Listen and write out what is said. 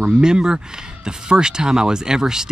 Remember the first time I was ever